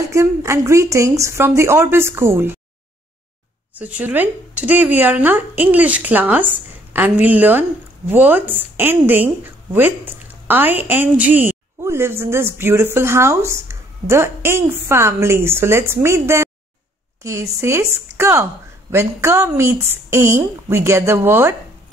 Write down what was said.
Welcome and greetings from the Orbis School. So children, today we are in our English class and we learn words ending with ing. Who lives in this beautiful house? The Ing family. So let's meet them. K says K. When K meets ing, we get the word.